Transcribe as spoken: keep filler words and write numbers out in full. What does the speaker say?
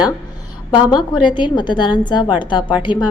भामा खोऱ्यातील मतदारांचा वाढता पाठिंबा.